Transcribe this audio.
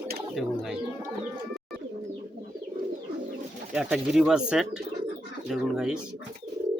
দেখুন গাইস, একটা গিরিবাজ সেট। দেখুন গাইস।